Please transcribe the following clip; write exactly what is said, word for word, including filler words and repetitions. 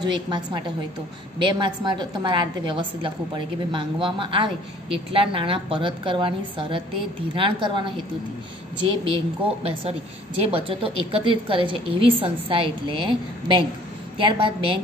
જો એક માર્ક્સ માટે હોય તો. બે માર્ક્સ માટે તમારે આ રીતે વ્યવસ્થિત લખવું પડે કે ભાઈ, માંગવામાં આવે એટલા નાણાં પરત કરવાની શરતે ધિરાણ કરવાના હેતુથી જે બેન્કો, સોરી, જે બચતો એકત્રિત કરે છે એવી સંસ્થા એટલે બેંક. ત્યારબાદ બેંક.